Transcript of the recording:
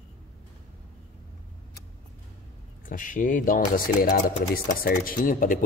Encaixei, dá umas aceleradas para ver se tá certinho, para depois.